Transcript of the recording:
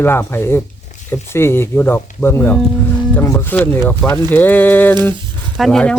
ลาภให้ FC อีกอยู่ดอกเบิ่งแล้ว จังเมื่อคืนนี่ก็ฝันเห็น ฝันเห็นหยัง